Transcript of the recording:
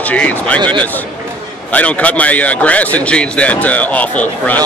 Jeans, my goodness. I don't cut my grass in jeans that awful, Ron.